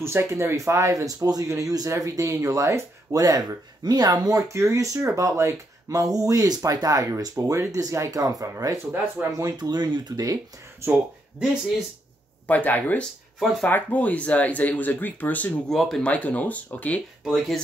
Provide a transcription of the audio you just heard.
To secondary 5 and supposedly you're going to use it every day in your life, whatever. Me, I'm more curiouser about like, who is Pythagoras, but where did this guy come from, right? So that's what I'm going to learn you today. So this is Pythagoras. Fun fact, bro, he was a Greek person who grew up in Mykonos, okay? But like his